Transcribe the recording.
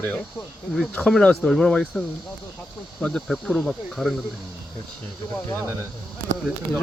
그래요? 우리 처음에 나왔을 때 얼마나 맛있어. 완전 100%막 가른 건데. 그렇지. 그렇게 옛날에는.